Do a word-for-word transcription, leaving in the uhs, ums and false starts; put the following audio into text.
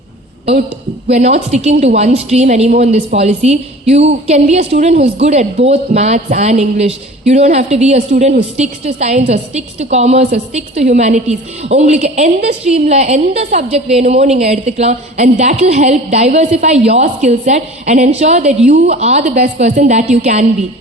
Out. We're not sticking to one stream anymore in this policy. You can be a student who's good at both maths and English. You don't have to be a student who sticks to science or sticks to commerce or sticks to humanities. உங்களுக்கு எந்த ஸ்ட்ரீம்ல எந்த subject வேணுமோ நீங்க எடுத்துக்கலாம், and that will help diversify your skill set and ensure that you are the best person that you can be.